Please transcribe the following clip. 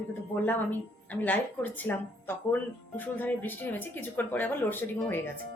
তো বললাম আমি লাইভ করছিলাম, তখন মুষলধারে বৃষ্টি নেমেছে, কিছুক্ষণ পরে আবার লোডশেডিংও হয়ে গেছে।